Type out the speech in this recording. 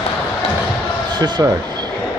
3-6.